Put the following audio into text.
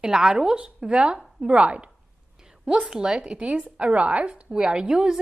العروس, the bride. وصلت, it is arrived. We are using.